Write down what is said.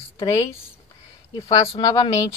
3 e faço novamente.